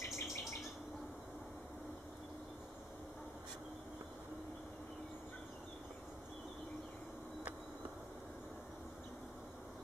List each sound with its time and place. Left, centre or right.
0.0 s bird: left